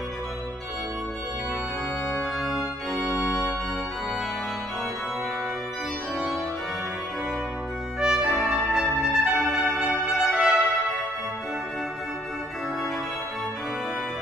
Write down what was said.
(no speech)